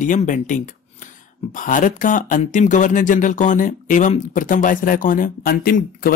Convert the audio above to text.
Bentinck. Bharat का अंतिम governor general कौन है एवं प्रथम वायसराय कौन है? अंतिम